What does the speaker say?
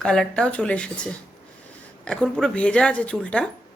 কালারটাও চলে এসেছে। এখন পুরো ভেজা আছে চুলটা।